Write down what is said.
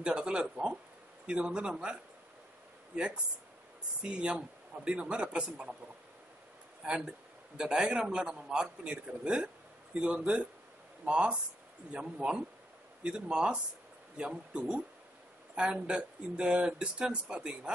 இந்த இடத்துல இருக்கும். இது வந்து நம்ம XCM அப்படின்னு நம்ம ரெப்ரசன்ட் பண்ண போகிறோம். அண்ட் இந்த டயக்ராமில் நம்ம மார்க் பண்ணியிருக்கிறது இது வந்து மாஸ் M1, இது mass M2. And இந்த டிஸ்டன்ஸ் பார்த்தீங்கன்னா